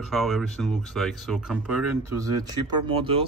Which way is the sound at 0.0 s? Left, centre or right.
Centre.